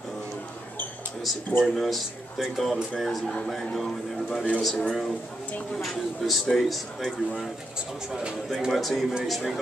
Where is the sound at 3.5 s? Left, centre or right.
Centre.